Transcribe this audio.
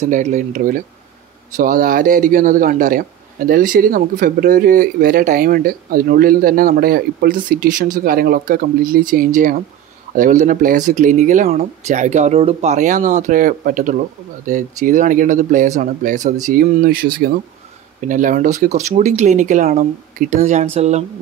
ആയിട്ടുള്ള ഇന്റർവ്യൂവിൽ. സോ അതാരായിരിക്കും എന്നത് കണ്ടറിയാം. എന്തായാലും ശരി, നമുക്ക് ഫെബ്രുവരി വരെ ടൈമുണ്ട്. അതിനുള്ളിൽ തന്നെ നമ്മുടെ ഇപ്പോഴത്തെ സിറ്റുവേഷൻസ് കാര്യങ്ങളൊക്കെ കംപ്ലീറ്റ്ലി ചേഞ്ച് ചെയ്യണം. അതേപോലെ തന്നെ പ്ലേയേഴ്സ് ക്ലിനിക്കലാവണം. ചാവിക്ക് അവരോട് പറയാമെന്ന് മാത്രമേ പറ്റത്തുള്ളൂ. അത് ചെയ്ത് കാണിക്കേണ്ടത് പ്ലേയേഴ്സാണ്. പ്ലേയേഴ്സ് അത് ചെയ്യുമെന്ന് വിശ്വസിക്കുന്നു. പിന്നെ ലെവൻഡോസ്കി കുറച്ചും കൂടി ക്ലിനിക്കലാവണം. കിട്ടുന്ന ചാൻസെല്ലാം.